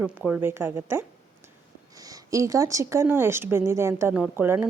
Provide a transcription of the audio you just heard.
ರುಬ್ಕೊಳ್ಬೇಕಾಗತ್ತೆ. ಈಗ ಚಿಕನು ಎಷ್ಟು ಬೆಂದಿದೆ ಅಂತ ನೋಡ್ಕೊಳ್ಳೋಣ.